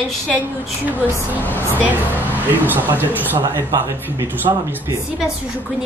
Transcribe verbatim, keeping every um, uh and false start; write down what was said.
Une chaîne YouTube aussi, Steph. Et où ça pas dire tout ça là, elle paraît de filmer tout ça là, Miss P. Si, parce que je connais.